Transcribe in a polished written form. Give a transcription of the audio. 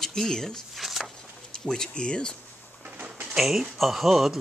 Which is A, a hug.